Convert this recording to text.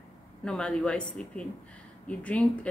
Normally while sleeping, you drink.